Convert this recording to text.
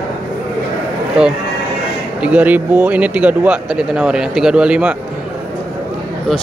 Tuh. 3000 ini 32 tadi nawarnya, 325. Tuh.